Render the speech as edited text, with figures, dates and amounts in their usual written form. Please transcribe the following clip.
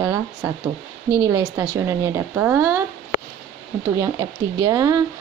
Adalah 1. Ini nilai stasionernya dapat. Untuk yang F3.